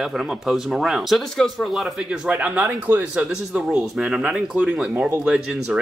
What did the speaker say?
Up and I'm going to pose them around. So this goes for a lot of figures, right? I'm not including, so this is the rules, man. I'm not including like Marvel Legends or